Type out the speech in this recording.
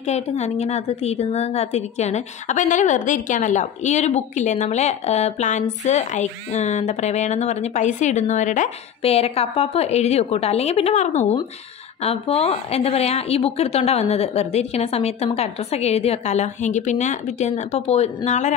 ആയിട്ട് ഞാനിങ്ങനെ അത് തീരുന്നതും കാത്തിരിക്കുകയാണ്. അപ്പോൾ എന്തായാലും വെറുതെ ഇരിക്കുകയാണല്ലോ. ഈ ഒരു ബുക്കില്ലേ, നമ്മൾ പ്ലാന്റ്സ് എന്താ പറയുക വേണമെന്ന് പറഞ്ഞ് പൈസ ഇടുന്നവരുടെ പേരൊക്കെ അപ്പം എഴുതി വെക്കും കേട്ടോ, അല്ലെങ്കിൽ പിന്നെ മറന്നു പോവും. അപ്പോൾ എന്താ പറയുക, ഈ ബുക്ക് എടുത്തോണ്ടാണ് വന്നത്. വെറുതെ ഇരിക്കുന്ന സമയത്ത് നമുക്ക് അഡ്രസ്സൊക്കെ എഴുതി വെക്കാമല്ലോ. എങ്കിൽ പിന്നെ പിറ്റേന്ന് ഇപ്പോൾ പോയി നാളെ.